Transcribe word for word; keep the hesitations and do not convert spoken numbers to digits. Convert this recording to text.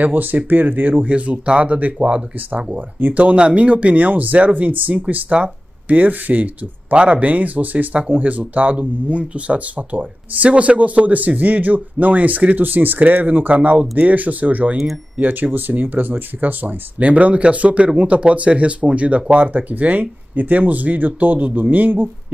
É você perder o resultado adequado que está agora. Então, na minha opinião, zero vírgula vinte e cinco está perfeito. Parabéns, você está com um resultado muito satisfatório. Se você gostou desse vídeo, não é inscrito, se inscreve no canal, deixa o seu joinha e ativa o sininho para as notificações. Lembrando que a sua pergunta pode ser respondida quarta que vem e temos vídeo todo domingo.